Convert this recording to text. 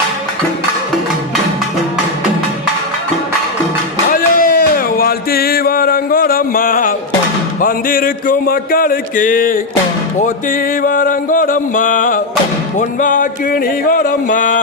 ஐயோ வாழ்த்தி வரங்கோடம்மா வந்திருக்கும் மக்களுக்கு போத்தி வரங்கோடம்மா பொன்வாக்கு நீ கோடம்மா.